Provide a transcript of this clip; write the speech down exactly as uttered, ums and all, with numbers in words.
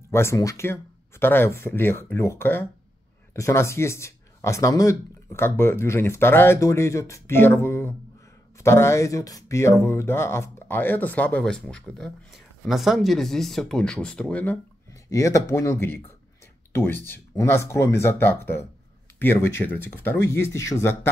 Восьмушки, вторая легкая. То есть у нас есть основное как бы движение. Вторая доля идет в первую, вторая идет в первую, да, а, а это слабая восьмушка, да. На самом деле здесь все тоньше устроено, и это понял Григ. То есть у нас кроме затакта первой четверти ко второй есть еще затакт.